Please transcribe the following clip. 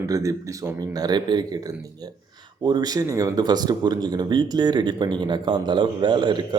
பண்ணுறது எப்படி சுவாமின்னு நிறைய பேர் கேட்டிருந்தீங்க. ஒரு விஷயம் நீங்கள் வந்து ஃபஸ்ட்டு புரிஞ்சுக்கணும். வீட்டிலே ரெடி பண்ணிங்கனாக்கா அந்த அளவுக்கு வேலை இருக்காது.